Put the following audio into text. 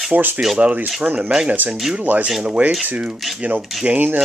force field out of these permanent magnets and utilizing it in a way to, you know, gain